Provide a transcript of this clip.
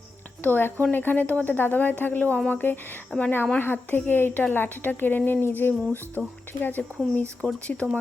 তো এখন এখানে তোমাদের দাদাভাই থাকলেও আমাকে মানে আমার হাত থেকে এইটা লাঠিটা কেড়ে নিয়ে নিজেই মুছতো, ঠিক আছে। খুব মিস করছি তোমাকে।